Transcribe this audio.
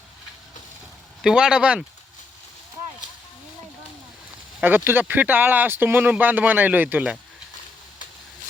ते वाडा बांध. अगं, तुझा फिट आळा असतो म्हणून बांध म्हणायलोय तुला.